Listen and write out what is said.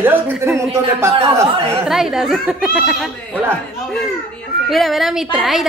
Creo que tiene un montón de patojas. Trairas. Hola. Mira, ver a mi traira.